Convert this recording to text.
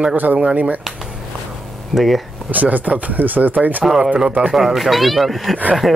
Una cosa de un anime. ¿De qué? Se está hinchando las pelotas al capitán.